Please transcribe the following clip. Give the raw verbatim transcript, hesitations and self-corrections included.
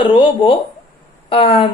Robot.